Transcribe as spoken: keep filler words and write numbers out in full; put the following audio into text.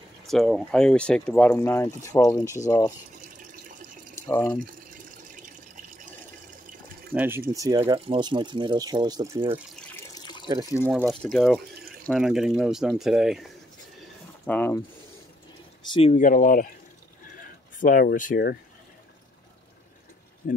So I always take the bottom nine to twelve inches off. Um, and as you can see, I got most of my tomatoes trellised up here. Got a few more left to go. Plan on getting those done today. Um, see, we got a lot of flowers here. And